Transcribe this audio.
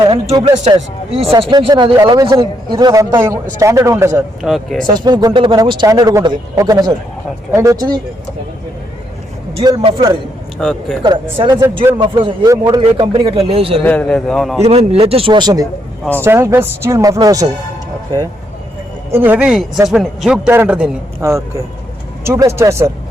And tubeless tyres. ఈ suspension అది allowance ఇది అంతా స్టాండర్డ్ ఉంటుంది సార్. సస్పెన్షన్ గుంటల పైన స్టాండర్డ్ ఉంటుంది, ఓకేనా సార్? అండ్ వచ్చేది డ్యూయల్ మఫ్లర్ ఇది. ఇక్కడ silencer dual muffler, ఏ మోడల్ ఏ కంపెనీకి అట్లా లేదు సార్. లేదు లేదు, అవును. ఇది మన లేటెస్ట్ వర్షన్ ఇది. Silencer plus steel muffler వస్తుంది. ఇది heavy suspend, Duke tyre అంటారు దీన్ని. Tubeless tyre sir.